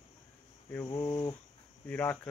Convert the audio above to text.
Eu vou virar a